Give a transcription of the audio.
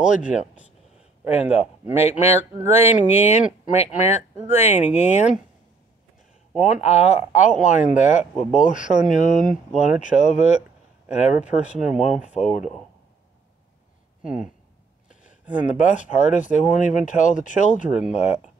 Intelligence. And the Make America Great Again, Make America Great Again. Won't I outline that with both Shen Yun, Leonard Chelevic, and every person in one photo. And then the best part is they won't even tell the children that.